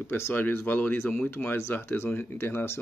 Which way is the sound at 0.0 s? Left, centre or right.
Left.